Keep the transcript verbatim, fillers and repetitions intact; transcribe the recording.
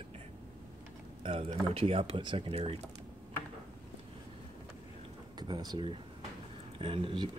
uh, the M O T output secondary capacitor. And as you,